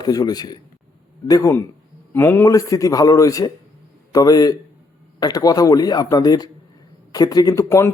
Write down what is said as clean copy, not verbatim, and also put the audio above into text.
চলেছে। দেখুন, মঙ্গলের স্থিতি ভালো রয়েছে, তবে একটা কথা বলি, আপনাদের ক্ষেত্রে কিন্তু।